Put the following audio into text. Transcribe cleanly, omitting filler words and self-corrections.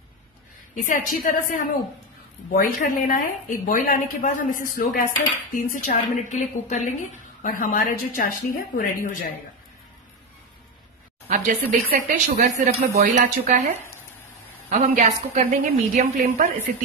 इसे अच्छी तरह से हमें बॉईल कर लेना है। एक बॉईल आने के बाद हम इसे स्लो गैस पर 3 से 4 मिनट के लिए कुक कर लेंगे और हमारा जो चाशनी है वो रेडी हो जाएगा। आप जैसे देख सकते हैं शुगर सिरप में बॉईल आ चुका है। अब हम गैस को कर देंगे मीडियम फ्लेम पर। इसे